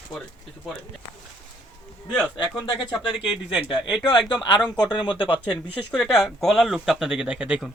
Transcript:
পরে কিছু পরে। ভিউয়ার্স, এখন দেখাচ্ছি আপনাদেরকে এই ডিজাইনটা। এটাও একদম আরং কটনের মধ্যে পাচ্ছেন। বিশেষ করে এটা গলার লুকটা আপনাদেরকে দেখে দেখুন।